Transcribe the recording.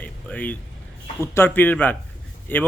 এই উত্তর পীরেরবাগ এবং।